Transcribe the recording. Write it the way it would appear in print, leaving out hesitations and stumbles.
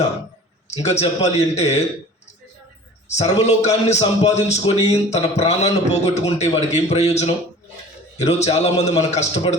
ఇంకా చెప్పాలి అంటే సర్వలోకాన్ని సంపాదించుకొని తన ప్రాణాన్ని పోగొట్టుకుంటే వాడికి ఏం ప్రయోజనం? ఈరోజు చాలామంది మనం కష్టపడి.